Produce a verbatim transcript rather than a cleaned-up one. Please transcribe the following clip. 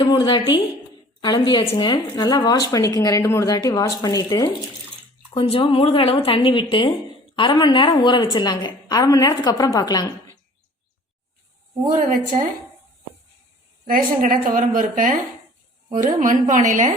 மூணு தாட்டி அலம்பியாச்சுங்க. நல்லா வாஷ் பண்ணிக்கோங்க. ரெண்டு மூணு தாட்டி வாஷ் பண்ணிவிட்டு கொஞ்சம் மூழ்கிற அளவு தண்ணி விட்டு அரை மணி நேரம் ஊற வச்சிடலாங்க. அரை மணி நேரத்துக்கு அப்புறம் பார்க்கலாங்க. ஊற வச்ச ரேஷன் கடை துவரம் பருப்பை ஒரு மண்பானையில்.